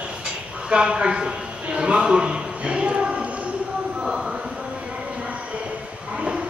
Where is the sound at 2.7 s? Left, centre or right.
Right.